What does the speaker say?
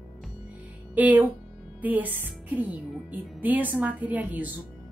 Eu descrio e desmaterializo.